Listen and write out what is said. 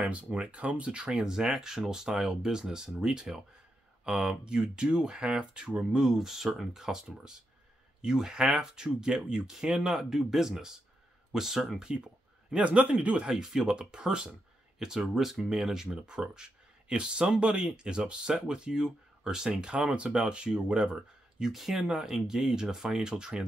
When it comes to transactional style business and retail, you do have to remove certain customers. You cannot do business with certain people. And it has nothing to do with how you feel about the person. It's a risk management approach. If somebody is upset with you or saying comments about you or whatever, you cannot engage in a financial transaction.